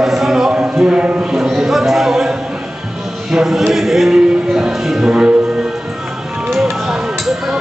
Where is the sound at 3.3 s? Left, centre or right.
Centre.